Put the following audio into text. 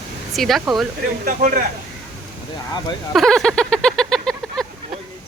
सीधा खोल. अरे, उल्टा खोल रहा है. अरे हाँ भाई.